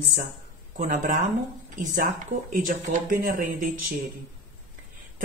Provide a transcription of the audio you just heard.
Con Abramo, Isacco e Giacobbe nel regno dei cieli.